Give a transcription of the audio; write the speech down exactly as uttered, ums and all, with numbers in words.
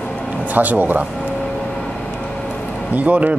사십오 그램. 이거를